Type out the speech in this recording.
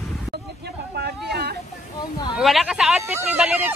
Wala ka sa outfit ni Valerie.